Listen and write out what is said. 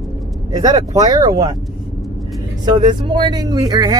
Is that a choir or what? So this morning we are